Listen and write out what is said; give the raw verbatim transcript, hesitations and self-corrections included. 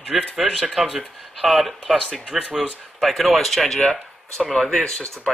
Drift version, so it comes with hard plastic drift wheels, but you can always change it out for something like this, just to